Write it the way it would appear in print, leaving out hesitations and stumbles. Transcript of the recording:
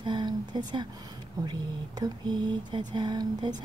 짜장 짜장 오리토피 짜장 짜장.